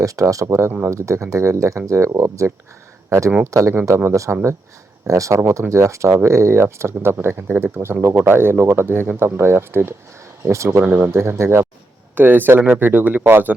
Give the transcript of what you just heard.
Store আসার পরে আপনারা যদি এখান থেকে লেখেন যে অবজেক্ট রিমুভ, তাহলে কিন্তু আপনাদের সামনে সর্বপ্রথম যে অ্যাপসটা হবে, এই অ্যাপসটা কিন্তু আপনারা এখান থেকে দেখতে পাচ্ছেন লোগোটা, এই লোগোটা দিয়ে কিন্তু আপনারা এই অ্যাপসটি ইনস্টল করে নেবেন। তো এখান থেকে তো এই চ্যানেলের ভিডিওগুলি পাওয়ার জন্য।